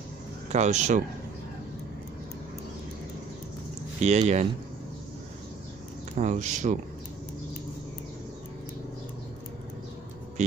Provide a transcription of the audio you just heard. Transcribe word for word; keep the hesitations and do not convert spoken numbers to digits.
告诉别人，告诉。